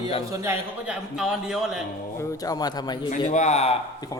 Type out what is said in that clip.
ส่วนใหญ่เขาก็จะเอาอันเดียวแหละ โอ้ เออจะเอามาทำไมเยอะแยะ ไม่ได้ว่าเป็นของ